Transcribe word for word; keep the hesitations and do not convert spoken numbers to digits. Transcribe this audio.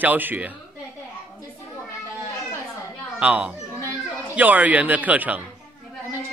教学。对对，这是我们的课程。哦，我们幼儿园的课程。我们。